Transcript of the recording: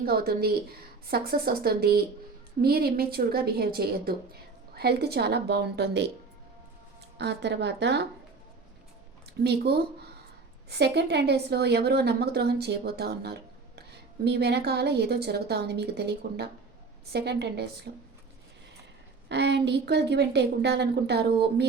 అవుతుంది, సక్సెస్ వస్తుంది. మీరు ఇమ్మెచ్యూర్గా బిహేవ్ చేయొద్దు. హెల్త్ చాలా బాగుంటుంది. ఆ తర్వాత మీకు సెకండ్ 10 డేస్లో ఎవరో నమ్మక ద్రోహం చేయబోతూ ఉన్నారు. మీ వెనకాల ఏదో జరుగుతూ ఉంది మీకు తెలియకుండా సెకండ్ 10 డేస్లో. And equal give and take ఉండాలనుకుంటారు. Me.